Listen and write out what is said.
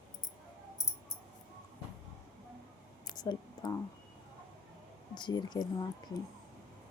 ಸ್ವಲ್ಪ ಜೀರಿಗೆನೂ ಹಾಕಿ.